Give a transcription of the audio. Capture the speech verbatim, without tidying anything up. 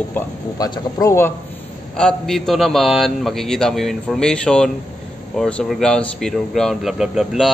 Pupa, pupa at saka proa. At dito naman, makikita mo yung information, course over ground, speed over ground, blah blah blah blah.